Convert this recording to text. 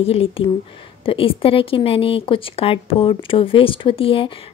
ही लेती हूँ। तो इस तरह की मैंने कुछ कार्डबोर्ड जो वेस्ट होती है।